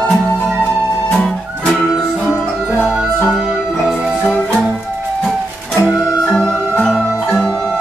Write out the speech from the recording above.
Mi, sol, la, sol, mi, sol, la. Mi, sol, la, sol.